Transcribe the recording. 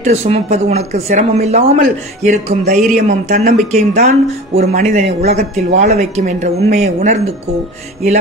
சுமப்பது உனக்கு சிரமமில்லாமல் இருக்கும். தைரியமும் தன்னம்பிக்கையும் தான் ஒரு மனிதனை உலகத்தில் வாழ வைக்கும் என்ற உண்மையை உணர்ந்துக்கோ.